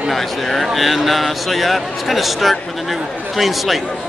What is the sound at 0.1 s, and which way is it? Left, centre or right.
A man's voice, centre.